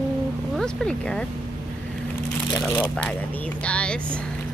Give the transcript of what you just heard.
Well, that's pretty good. Get a little bag of these guys.